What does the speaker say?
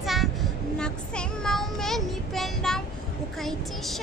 Na kusema umenipenda ukaitisha.